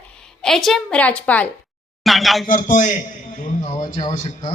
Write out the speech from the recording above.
HM Rajpal. काय करतोय? दोन गावाची आवश्यकता.